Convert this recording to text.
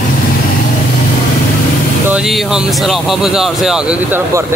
तो जी हम सराफा बाज़ार से आगे की तरफ बढ़ते।